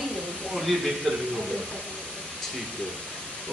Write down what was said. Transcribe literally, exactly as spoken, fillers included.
और ये बेहतर भी हो गया। ठीक है।